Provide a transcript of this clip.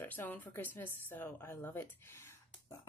Sewn for Christmas, so I love it.